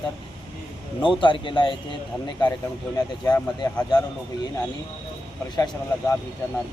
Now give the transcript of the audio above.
तर 9 तारखेला येथे धरणे कार्यक्रम ठेवण्यात येते, ज्यामध्ये हजारो लोक येईन आणि प्रशासनाला जाब विचारणार.